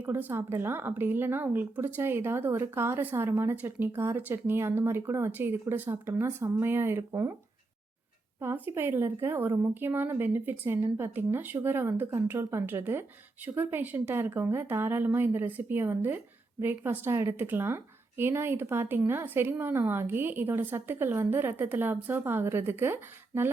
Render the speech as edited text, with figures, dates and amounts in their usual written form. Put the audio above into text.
கூட சாப்பிடலாம். அப்படி இல்லைனா உங்களுக்கு பிடிச்ச ஏதாவது ஒரு காரசாரமான சட்னி, கார சட்னி அந்த மாதிரி கூட வச்சு இது கூட சாப்பிட்டோம்னா செம்மையாக இருக்கும். பாசிப்பயிரில் இருக்க ஒரு முக்கியமான பெனிஃபிட்ஸ் என்னென்னு பார்த்தீங்கன்னா, சுகரை வந்து கண்ட்ரோல் பண்ணுறது. சுகர் பேஷண்ட்டாக இருக்கவங்க தாராளமாக இந்த ரெசிப்பியை வந்து பிரேக்ஃபாஸ்ட்டாக எடுத்துக்கலாம். ஏன்னா இது பார்த்திங்கன்னா செரிமானம் ஆகி இதோட சத்துக்கள் வந்து ரத்தத்தில் அப்சர்வ் ஆகுறதுக்கு நல்லா.